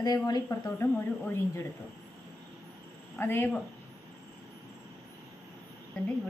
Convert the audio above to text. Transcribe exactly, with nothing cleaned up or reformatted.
അതേപോലെ ഇപ്പുറത്തോട്ടും ഒരു ഒരു ഇഞ്ച് എടുത്തു. അതേപോലെ.